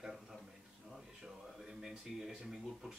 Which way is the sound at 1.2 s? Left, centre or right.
Centre.